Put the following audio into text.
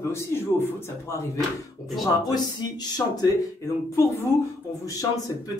On peut aussi jouer au foot, ça pourra arriver. On pourra aussi chanter. Et donc pour vous, on vous chante cette petite